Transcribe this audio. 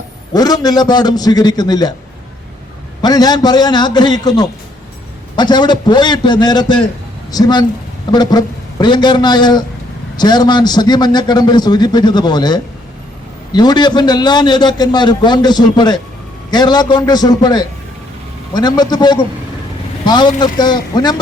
ഒരു നിലപാടും സ്വീകരിക്കുന്നില്ല. പക്ഷെ ഞാൻ പറയാൻ ആഗ്രഹിക്കുന്നു, പക്ഷെ അവിടെ പോയിട്ട് നേരത്തെ ശ്രീമാൻ നമ്മുടെ പ്രിയങ്കരനായ ചെയർമാൻ സജി മഞ്ഞക്കടമ്പിൽ സൂചിപ്പിച്ചതുപോലെ UDFന്റെ എല്ലാ നേതാക്കന്മാരും കോൺഗ്രസ് ഉൾപ്പെടെ, കേരള കോൺഗ്രസ് ഉൾപ്പെടെ മുനമ്പത്ത് പോകും. പാവങ്ങൾക്ക് മുനമ്പ.